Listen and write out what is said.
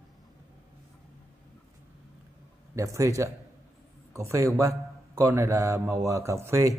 Đẹp phê chưa? Có phê không bác? Con này là màu cà phê.